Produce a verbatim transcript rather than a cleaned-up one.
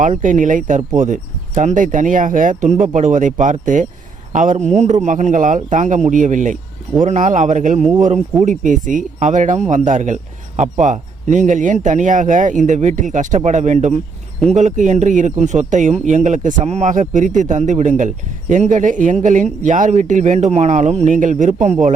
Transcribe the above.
வாழ்க்கை நிலை தற்போது. தந்தை தனியாக துன்பப்படுவதை பார்த்து அவர் மூன்று மகன்களால் தாங்க முடியவில்லை. ஒரு நாள் அவர்கள் மூவரும் கூடி பேசி அவரிடம் வந்தார்கள். அப்பா, நீங்கள் ஏன் தனியாக இந்த வீட்டில் கஷ்டப்பட வேண்டும்? உங்களுக்கு என்று இருக்கும் சொத்தையும் எங்களுக்கு சமமாக பிரித்து தந்து விடுங்கள். எங்களி எங்களின் யார் வீட்டில் வேண்டுமானாலும் நீங்கள் விருப்பம் போல.